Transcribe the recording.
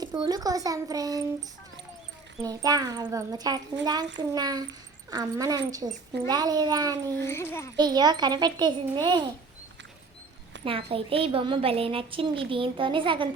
పూలు కోసం ఫ్రెండ్స్. నేనైతే ఆ బొమ్మ చాటుందా అనుకున్నా, అమ్మ నన్ను చూస్తుందా లేదా అని. అయ్యో కనిపెట్టేసిందే. నాకైతే ఈ బొమ్మ భలే నచ్చింది. దీంతోనే సగం.